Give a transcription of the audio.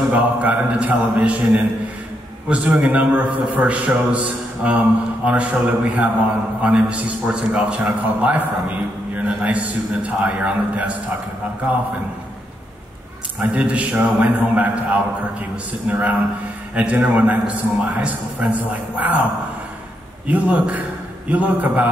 Golf, got into television, and was doing a number of the first shows on a show that we have on NBC Sports and Golf Channel called Live From. You're in a nice suit and a tie, you're on the desk talking about golf. And I did the show, went home back to Albuquerque, was sitting around at dinner one night with some of my high school friends. They're like, wow, you look about